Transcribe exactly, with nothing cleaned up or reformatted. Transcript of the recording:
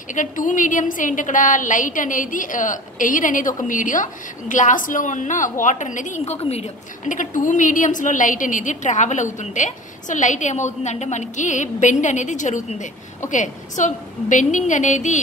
ఇక్కడ two mediums ఏంటి? ఇక్కడ లైట్ అనేది, ఎయిర్ అనేది ఒక మీడియం, గ్లాస్లో ఉన్న వాటర్ అనేది ఇంకొక మీడియం. అంటే ఇక్కడ టూ మీడియంస్లో లైట్ అనేది ట్రావెల్ అవుతుంటే, సో లైట్ ఏమవుతుందంటే మనకి బెండ్ అనేది జరుగుతుంది. Okay, so bending అనేది.